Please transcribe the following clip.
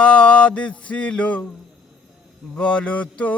ছিল বলো তো।